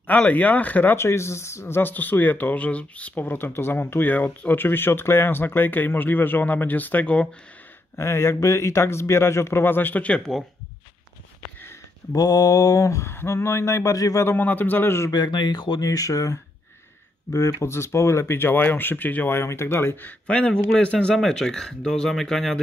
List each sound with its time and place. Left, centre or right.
0.0 s speech: centre
0.9 s speech: left; by 7.2 s centre
7.9 s a man's voice: left; by 10.4 s centre
12.1 s a man's voice: left
14.2 s speech: left
15.0 s speech: left
15.8 s speech: left; by 22.6 s centre